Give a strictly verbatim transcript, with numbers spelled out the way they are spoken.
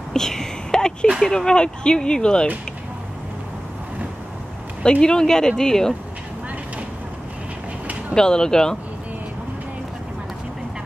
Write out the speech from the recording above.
I can't get over how cute you look. Like, you don't get it, do you? Go, little girl.